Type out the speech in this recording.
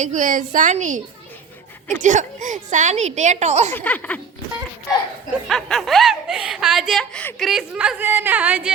લખ્યું સાની સાની ટેટો. આજે ક્રિસમસ છે ને આજે.